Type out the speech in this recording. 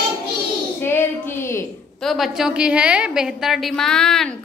शेर की। तो बच्चों की है बेहतर डिमांड।